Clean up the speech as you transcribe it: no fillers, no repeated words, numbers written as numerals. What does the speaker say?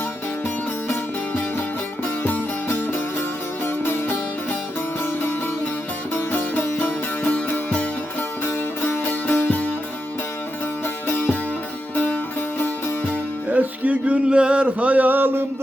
Eski günler hayalimde.